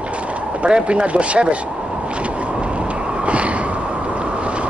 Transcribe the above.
Πρέπει να το σέβεσαι.